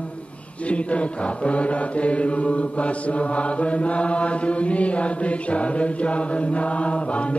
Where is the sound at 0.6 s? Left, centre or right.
Left.